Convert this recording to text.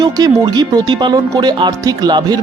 কি মুরগি প্রতিপালন করে আর্থিক লাভের?